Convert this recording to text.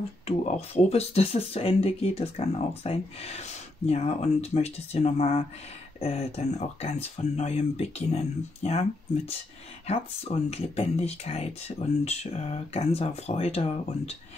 Du auch froh bist, dass es zu Ende geht, das kann auch sein. Ja, und möchtest dir nochmal dann auch ganz von Neuem beginnen, ja, mit Herz und Lebendigkeit und ganzer Freude und